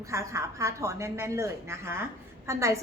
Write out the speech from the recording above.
ค้าขาผ้าทอแน่น ๆ เลยนะคะ ท่านใด